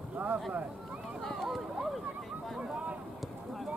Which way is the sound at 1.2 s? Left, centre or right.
Centre.